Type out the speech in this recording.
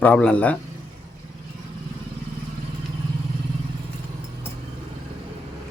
Problem இல்லை.